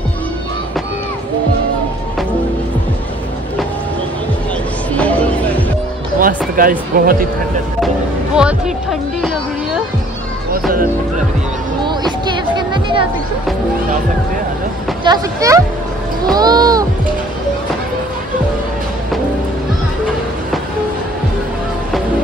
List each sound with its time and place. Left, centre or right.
4.9 s music: centre
6.1 s music: right
6.9 s speech: right
8.4 s speech: centre
11.8 s music: centre
15.0 s speech: centre